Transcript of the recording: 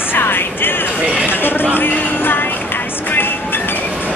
Kering.